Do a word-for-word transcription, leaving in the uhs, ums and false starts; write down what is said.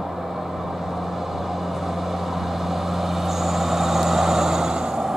(no speech)